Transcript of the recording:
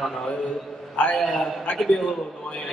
don't know. I can be a little annoying.